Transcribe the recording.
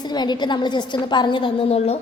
വേണ്ടിയിട്ട് നമ്മൾ ജസ്റ്റ് ഒന്ന് പറഞ്ഞു തന്നുള്ളൂ.